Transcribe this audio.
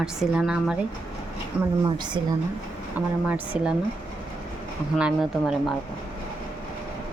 মারছিলা না আমারে, আমারে মারছিলা না, আমারে মারছিলা না, এখন আমিও তোমারে মারবো।